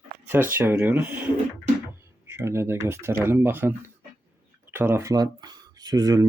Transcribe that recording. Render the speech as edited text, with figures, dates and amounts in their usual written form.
Ters çeviriyoruz. Şöyle de gösterelim. Bakın bu taraflar süzülmüş.